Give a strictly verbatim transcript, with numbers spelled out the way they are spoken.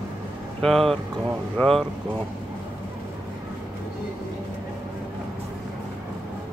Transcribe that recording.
Жарко, жарко.